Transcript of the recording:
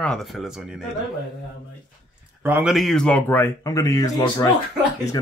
Are the fillers when you need them? I don't know where they are, mate. Right, I'm going to use Logray. I'm going to use Logray. He's going